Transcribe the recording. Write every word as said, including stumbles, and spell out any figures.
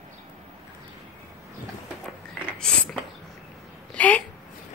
Lên.